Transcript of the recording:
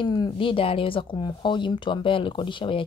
Dida aliweza kumhoji mtu ambaye alikodisha.